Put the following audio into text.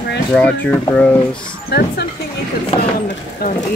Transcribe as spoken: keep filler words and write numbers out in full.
Roger Bros. That's something you could sell on the on.